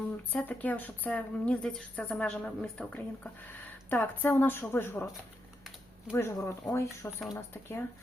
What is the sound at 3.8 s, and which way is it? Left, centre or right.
A woman's voice, left.